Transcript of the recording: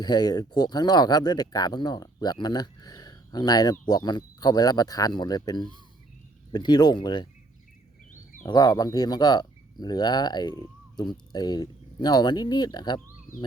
พวกข้างนอกครับเหลือแต่กาบข้างนอกเปลือกมันนะ ข้างในนะปลวกมันเข้าไปรับประทานหมดเลยเป็นที่โล่งไปเลย แล้วก็บางทีมันก็เหลือไอ้ตุ่มไอ้เง่ามันนิดๆนะครับ